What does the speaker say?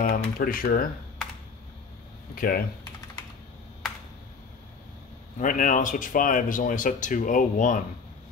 I'm pretty sure. Okay. Right now, switch 5 is only set to 01.